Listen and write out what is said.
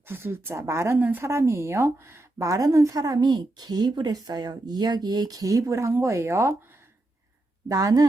구술자, 말하는 사람이에요. 말하는 사람이 개입을 했어요. 이야기에 개입을 한 거예요. 나는.